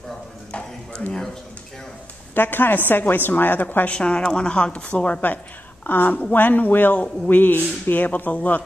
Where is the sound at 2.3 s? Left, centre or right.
Left.